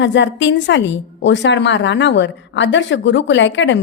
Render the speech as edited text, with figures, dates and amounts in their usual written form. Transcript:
2003 साली ओसाडमा रानावर आदर्श गुरुकुल अकॅडमी.